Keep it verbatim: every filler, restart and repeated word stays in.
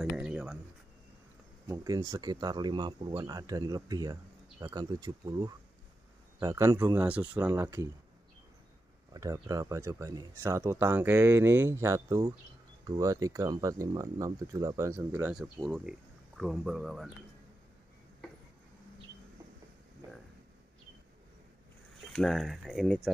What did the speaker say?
Banyak ini kawan, mungkin sekitar lima puluhan ada nih lebih ya, bahkan tujuh puluh, bahkan bunga susulan lagi. Ada berapa coba ini? Satu tangkai ini satu, dua, tiga, empat, lima, enam, tujuh, delapan, sembilan, sepuluh nih, gerombol kawan. Nah, nah ini.